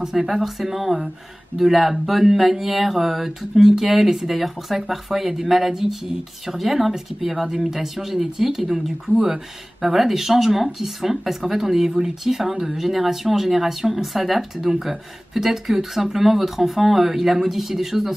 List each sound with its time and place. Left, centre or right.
0.0 s speech: centre